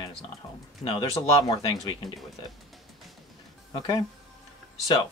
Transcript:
Is not home. No, there's a lot more things we can do with it. Okay, so.